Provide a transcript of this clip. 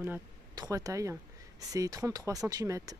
On a trois tailles, c'est 33 cm.